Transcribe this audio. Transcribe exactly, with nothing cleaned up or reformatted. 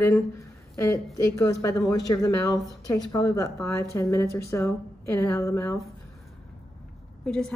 And it, it goes by the moisture of the mouth. Takes probably about five, ten minutes or so in and out of the mouth. We just